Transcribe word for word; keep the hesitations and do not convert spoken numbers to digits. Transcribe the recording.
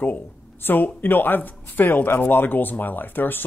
Goal. So, you know, I've failed at a lot of goals in my life. There are so